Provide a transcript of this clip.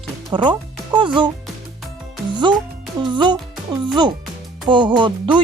Про козу. Зу, зу, зу. Погодуй.